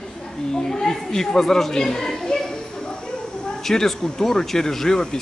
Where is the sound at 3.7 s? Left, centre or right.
Centre.